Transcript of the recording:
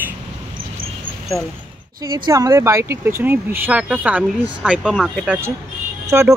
চলো এসে গেছি আমাদের বাড়ির ঠিক পেছনেই বিশাল একটা family hyper market আছে। চল।